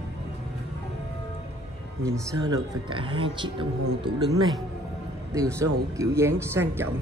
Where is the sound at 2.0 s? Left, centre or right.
Centre.